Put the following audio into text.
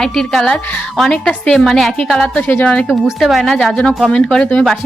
নাইটির colour অনেকটা same, মানে একই কালার, তো সেই জন্য অনেকে বুঝতে পারে না, যার জন্য কমেন্ট করে তুমি বাসি।